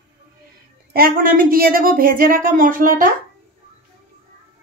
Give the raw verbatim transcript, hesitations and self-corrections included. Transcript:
এখন আমি দিয়ে দেব ভেজে রাখা মশলাটা।